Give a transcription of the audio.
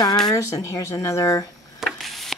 Stars, and here's another.